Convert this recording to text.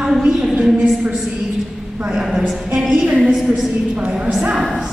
How we have been misperceived by others and even misperceived by ourselves.